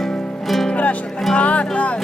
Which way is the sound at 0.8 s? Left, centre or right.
Left.